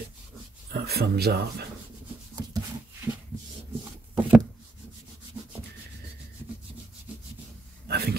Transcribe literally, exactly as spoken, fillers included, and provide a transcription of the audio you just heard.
That thumbs up. I think.